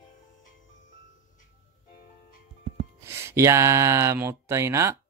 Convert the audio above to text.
いやー、もったいな。